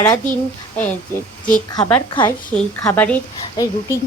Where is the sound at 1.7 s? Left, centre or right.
Centre.